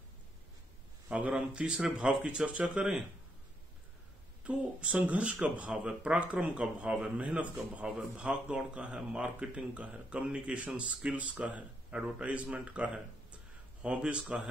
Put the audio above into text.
अगर हम तीसरे भाव की चर्चा करें तो संघर्ष का भाव है, पराक्रम का भाव है, मेहनत का भाव है, भाग दौड़ का है, मार्केटिंग का है, कम्युनिकेशन स्किल्स का है, एडवर्टाइजमेंट का है, हॉबीज का है।